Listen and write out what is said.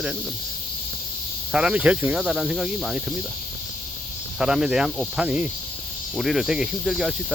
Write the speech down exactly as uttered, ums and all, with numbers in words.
되는 겁니다. 사람이 제일 중요하다는 생각이 많이 듭니다. 사람에 대한 오판이 우리를 되게 힘들게 할 수 있다.